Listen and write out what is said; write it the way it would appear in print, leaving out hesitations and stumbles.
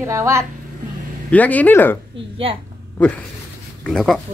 Dirawat. Yang ini loh. Iya. Wih, gila kok.